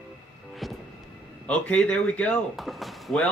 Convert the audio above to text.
Okay, there we go. Well,